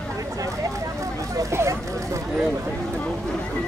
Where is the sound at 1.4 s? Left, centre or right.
Right.